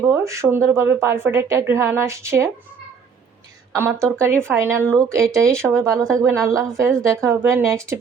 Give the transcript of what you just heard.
সুন্দরভাবে পারফেক্ট একটা ঘ্রাণ আসছে। আমার তরকারির ফাইনাল লুক এটাই। সবাই ভালো থাকবেন, আল্লাহ হাফেজ। দেখা হবে নেক্সট।